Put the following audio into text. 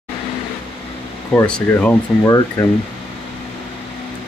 Of course, I get home from work and